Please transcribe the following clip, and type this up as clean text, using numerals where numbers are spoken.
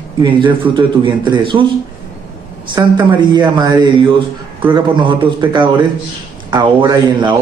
y bendito es el fruto de tu vientre Jesús. Santa María, Madre de Dios, ruega por nosotros pecadores, ahora y en la